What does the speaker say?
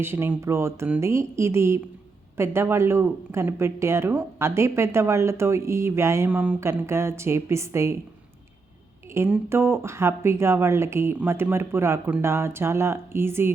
Improve అవుతుంది. ఇది పెద్దవాళ్ళు కనిపెట్టారు. అదే పెద్దవాళ్ళతో ఈ వ్యాయామం కనుక చేపిస్తే ఎంతో హ్యాపీగా వాళ్ళకి మతిమరుపు రాకుండా చాలా ఈజీ.